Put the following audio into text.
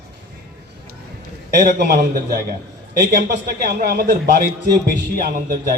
এরকম আনন্দের জায়গা। এই ক্যাম্পাসটাকে আমরা আমাদের বাড়ির চেয়ে বেশি আনন্দের জায়গা।